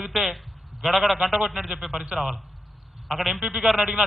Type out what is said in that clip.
అడిగితే గడగడ గంట కొట్టినట్టు చెప్పే పరిస్థితి రావాలి. అక్కడ ఎంపీపీ గారిని అడిగినా.